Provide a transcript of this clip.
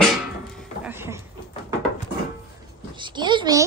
Okay. Excuse me.